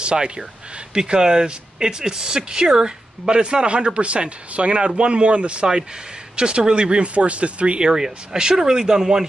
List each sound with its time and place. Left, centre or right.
0.0 s speech: right
7.9 s speech: right